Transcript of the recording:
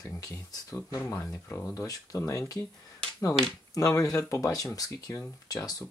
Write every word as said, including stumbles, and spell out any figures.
Тут нормальний проводочок, тоненький. На, ви... на вигляд побачимо, скільки він часу.